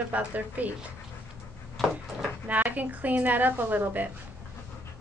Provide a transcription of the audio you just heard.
About their feet. Now I can clean that up a little bit.